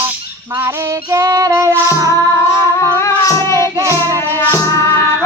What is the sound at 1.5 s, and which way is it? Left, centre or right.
Music, right.